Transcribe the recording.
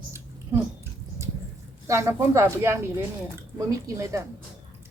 การทำความสะอาดอย่างดีเลยนี่บ่มีกลิ่นเลยจ้ะ